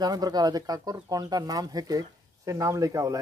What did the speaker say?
जाना दरकार है जे काकर कोनटा नाम हेके से नाम लेके आवला।